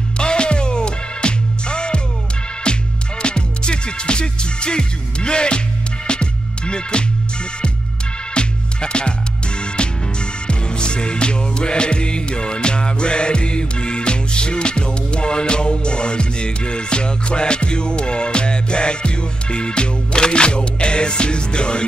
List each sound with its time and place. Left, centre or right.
0.2 s music: left
8.4 s music: left